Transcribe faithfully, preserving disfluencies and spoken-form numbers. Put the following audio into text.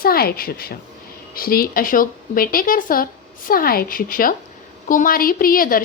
सहाय्यक शिक्षक. श्री अशोक बेटेकर सर, सहाय्यक शिक्षक. कुमारी प्रियदर्श.